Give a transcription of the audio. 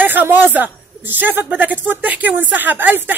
شيخة موزة شافك بدك تفوت تحكي وانسحب. ألف.